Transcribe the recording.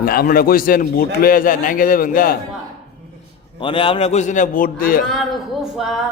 আপনারা কইছেন বুট লইয়া যায় নাঙ্গে যাবেন গা, মানে আপনারা কইছেন বুট দিয়ে। আমার হুফা।